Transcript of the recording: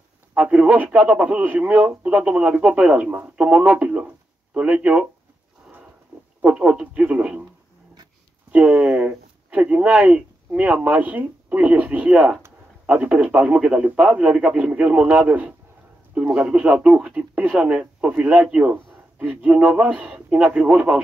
Ακριβώς κάτω από αυτό το σημείο που ήταν το μοναδικό πέρασμα, το Μονόπυλο. Το λέει και ο τίτλος του. Και ξεκινάει μία μάχη που είχε στοιχεία αντιπερισπασμού κτλ. Δηλαδή κάποιες μικρές μονάδες του Δημοκρατικού Στρατού χτυπήσανε το φυλάκιο της Γκίνοβας, είναι ακριβώς πάνω.